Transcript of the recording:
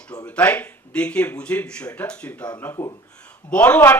হবে। তাই দেখে বুঝে বিষয়টা চিন্তা ভাবনা করুন। বড়।